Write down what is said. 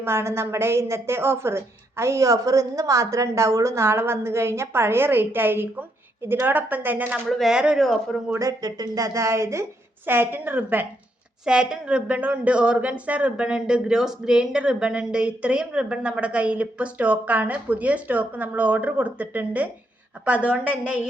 ആണ് നമ്മുടെ ഇന്നത്തെ ഓഫർ. ഈ ഓഫർ ഇന്ന് മാത്രമേ ഉണ്ടാവുള്ളൂ. നാളെ വന്നു കഴിഞ്ഞാൽ പഴയ റേറ്റ് ആയിരിക്കും. ഇതിനോടൊപ്പം തന്നെ നമ്മൾ വേറൊരു ഓഫറും കൂടെ ഇട്ടിട്ടുണ്ട്. അതായത് satin ribbon. Satin റിബണുണ്ട്, organza ribbon ഉണ്ട്, ഗ്രോസ് ഗ്രെയിന്റെ റിബൺ ഉണ്ട്. ഇത്രയും റിബൺ നമ്മുടെ കയ്യിൽ ഇപ്പോൾ സ്റ്റോക്കാണ്. പുതിയ സ്റ്റോക്ക് നമ്മൾ ഓർഡർ കൊടുത്തിട്ടുണ്ട്. അപ്പോൾ അതുകൊണ്ട് തന്നെ ഈ